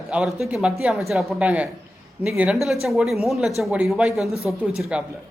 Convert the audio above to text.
அவரை தூக்கி மத்திய அமைச்சராக போட்டாங்க. இன்றைக்கி 2 லட்சம் கோடி 3 லட்சம் கோடி ரூபாய்க்கு வந்து சொத்து வச்சுருக்காப்புல.